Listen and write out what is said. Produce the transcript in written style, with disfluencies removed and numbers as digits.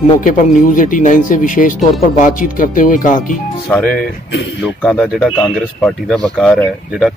मौके पर न्यूज़ 89 से विशेष तौर पर बातचीत करते हुए कहा कि सारे लोगों का जेड़ा कांग्रेस पार्टी का वकार है, जेड़ा।